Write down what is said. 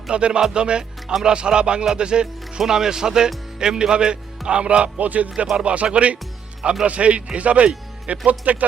আপনাদের মাধ্যমে আমরা সারা বাংলাদেশে সুনামের সাথে এমনিভাবে আমরা পৌঁছে দিতে পারবো আশা করি। আমরা সেই হিসাবেই এই প্রত্যেকটা।